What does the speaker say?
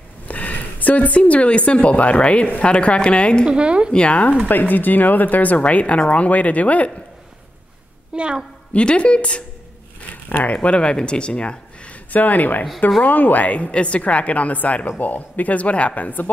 So it seems really simple, Bud, right? How to crack an egg? Mm-hmm. Yeah, but did you know that there's a right and a wrong way to do it? No. You didn't? All right, what have I been teaching you? So anyway, the wrong way is to crack it on the side of a bowl, because what happens? The